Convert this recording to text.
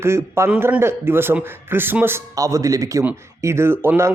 12 ദിവസം ക്രിസ്മസ് അവധി ലഭിക്കും. ഇത് ഒന്നാം.